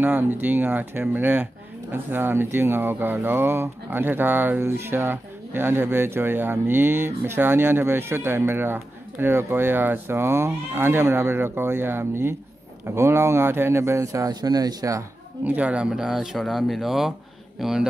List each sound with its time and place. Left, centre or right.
0.0 s speech: right
15.4 s speech: right
15.9 s speech: centre